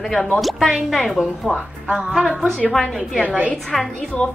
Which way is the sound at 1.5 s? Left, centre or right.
Centre.